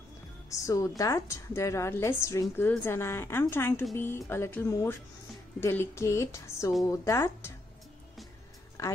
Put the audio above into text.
so that there are less wrinkles, and I am trying to be a little more delicate so that I